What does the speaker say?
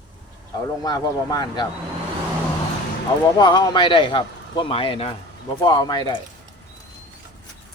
เอาลงมาพอประมาณครับ เอาบ่พอเขาเอาไม่ได้ครับความหมายอะนะบ่พอเอาไม่ได้